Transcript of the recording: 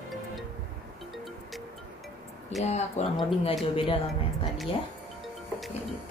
Ya kurang lebih nggak jauh beda lah sama yang tadi ya. Kayak gitu.